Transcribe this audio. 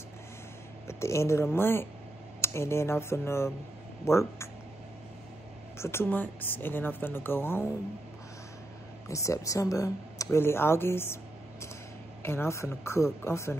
At the end of the month, and then I'm finna work for 2 months, and then I'm finna go home in September, really August, and I'm finna cook. I'm finna